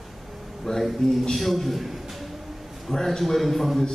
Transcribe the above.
right? Being children, graduating from this.